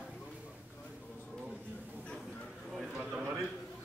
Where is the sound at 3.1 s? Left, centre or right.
Right.